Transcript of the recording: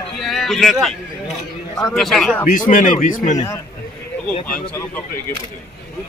Gujarati. 20 में नहीं, 20 में नहीं। I am son of Doctor A.K. Patel.